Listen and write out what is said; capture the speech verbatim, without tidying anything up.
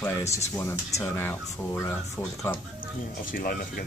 Players just want to turn out for uh, for the club. Yeah, obviously lining up against.